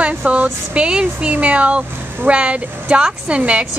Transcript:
Month-old spayed female red dachshund mix.